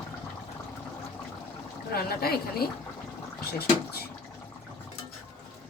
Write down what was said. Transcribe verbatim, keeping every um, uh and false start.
রান্নাটা এখানেই শেষ করছি।